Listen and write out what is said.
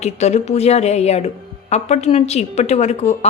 తొలి పూజారి అయ్యాడు. అప్పటి నుంచి ఇప్పటి వరకు.